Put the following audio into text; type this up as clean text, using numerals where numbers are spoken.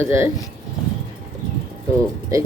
যায়। তো এই।